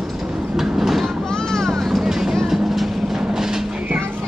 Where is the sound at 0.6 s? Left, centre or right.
Centre.